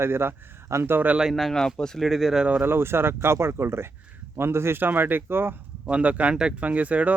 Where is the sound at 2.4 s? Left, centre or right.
Right.